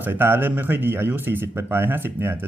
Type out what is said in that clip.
สายตาเริ่มไม่ค่อยดีอายุ 40 ปลายๆ50เนี่ยจะ